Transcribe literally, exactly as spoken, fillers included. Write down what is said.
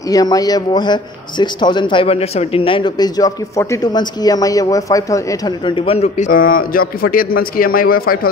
E M I है वो है six thousand five hundred seventy nine rupees. जो आपकी forty two months की E M I है वो है five thousand eight hundred twenty one rupees. जो आपकी forty eight months की E M I वो है फाइव।